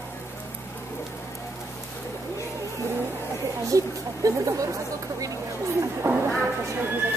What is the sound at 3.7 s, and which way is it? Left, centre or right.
Speech, right.